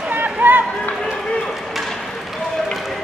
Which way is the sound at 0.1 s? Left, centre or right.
Right.